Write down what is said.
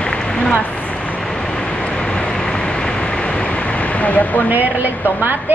Nada más. Voy a ponerle el tomate.